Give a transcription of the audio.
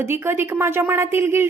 अधिक अधिक माझ्या मनातील गिल्ट.